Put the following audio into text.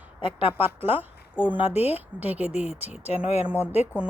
একটা পাতলা ওড়না দিয়ে ঢেকে দিয়েছি, যেন এর মধ্যে কোনো